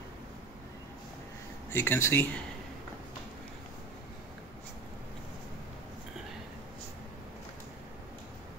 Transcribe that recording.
You can see.